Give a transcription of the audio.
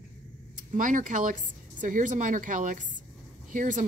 Minor calyx, so here's a minor calyx, here's a